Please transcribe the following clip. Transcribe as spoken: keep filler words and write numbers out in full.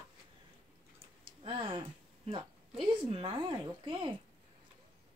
Ah, no. This is mine, okay.